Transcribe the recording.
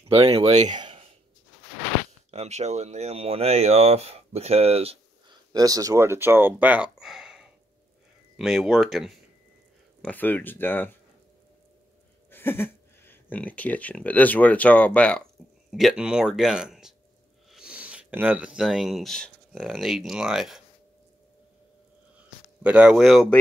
But anyway, I'm showing the M1A off because this is what it's all about. Me working. My food's done. In the kitchen. But this is what it's all about. Getting more guns. And other things that I need in life. But I will be.